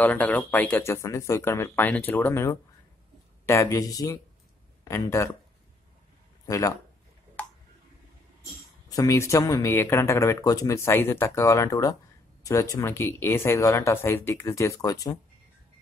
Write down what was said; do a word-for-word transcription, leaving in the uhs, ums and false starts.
కావాలంటే అక్కడ పైకి వచ్చేస్తుంది. సో ఇక్కడ మీరు పైనుంచి కూడా మీరు ట్యాప్ చేసేసి ఎంటర్. సో ఇలా. సో మీ ఇష్టం, మీ ఎక్కడంటే అక్కడ పెట్టుకోవచ్చు. మీరు సైజు తక్కువ కావాలంటే కూడా చూడొచ్చు, మనకి ఏ సైజ్ కావాలంటే ఆ సైజ్ డిక్రీజ్ చేసుకోవచ్చు.